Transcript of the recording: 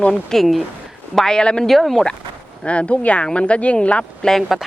นวนกิ่งใบอะไรมันเยอะไปหมดอ่ะทุกอย่างมันก็ยิ่งรับแรงปะทะ